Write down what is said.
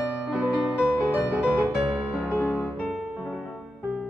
(no speech)